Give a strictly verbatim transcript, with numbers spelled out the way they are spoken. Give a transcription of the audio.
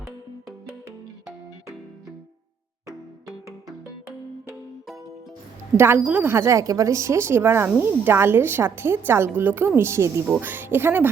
ডালগুলো ভাজা একেবারে শেষ। এবার আমি ডালের সাথে চালগুলোকেও মিশিয়ে দিব। এখানে।